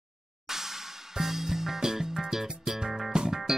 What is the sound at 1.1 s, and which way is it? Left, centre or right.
Music, centre.